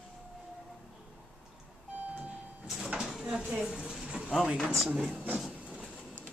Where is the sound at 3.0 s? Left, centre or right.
Centre.